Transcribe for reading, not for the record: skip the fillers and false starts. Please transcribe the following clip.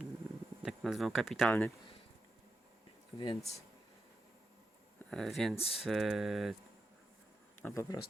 jak nazwę, kapitalny. Więc no po prostu.